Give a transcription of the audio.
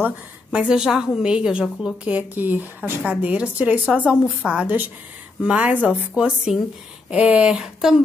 Mas eu já arrumei, eu já coloquei aqui as cadeiras, tirei só as almofadas, mas, ó, ficou assim.